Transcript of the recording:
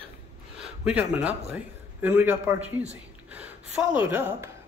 We got Monopoly and we got Parcheesi. Followed up